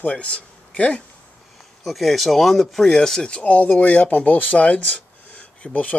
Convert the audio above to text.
Place. Okay? Okay, so on the Prius, it's all the way up on both sides. Okay, both sides.